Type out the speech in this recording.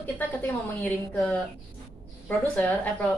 Kita ketika mau mengirim ke produser,